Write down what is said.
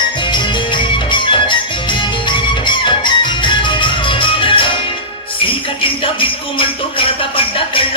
చీకటింట బిక్కుమంటూ కలతపడ్డ కళ్ళ.